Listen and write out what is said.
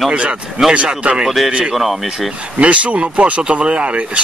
Non dei superpoteri economici. Nessuno può sottovalutare.